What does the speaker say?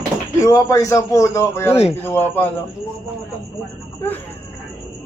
Kinuha pa isang puno, kaya kinuha pa, no?